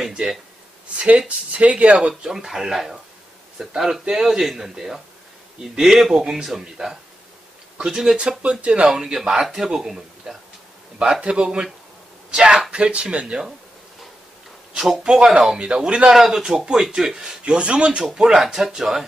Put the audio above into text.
이제 세 개하고 좀 달라요. 그래서 따로 떼어져 있는데요. 이 네 복음서입니다. 그 중에 첫 번째 나오는 게 마태복음입니다. 마태복음을 쫙 펼치면요, 족보가 나옵니다. 우리나라도 족보 있죠. 요즘은 족보를 안 찾죠.